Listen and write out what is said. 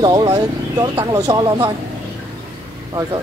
Độ lại cho nó tăng lò xo lên thôi. Rồi.